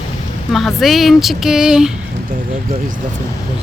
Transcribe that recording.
Магазинчики. And that is definitely.